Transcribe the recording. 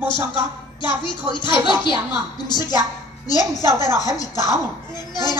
無相干，這位可以大方。 還會驚啊？ 你毋使驚，你毋曉得咯，喊佢教。係